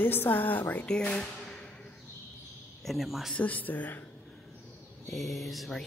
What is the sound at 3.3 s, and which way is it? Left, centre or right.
Speech, left.